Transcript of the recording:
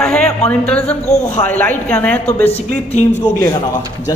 है ओरिएंटलिज्म को हाईलाइट करना है तो बेसिकली थीम्स को क्लियर करना होगा।